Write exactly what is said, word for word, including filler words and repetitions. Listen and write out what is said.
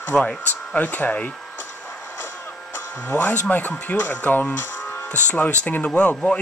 Right, okay. Why is my computer gone the slowest thing in the world? What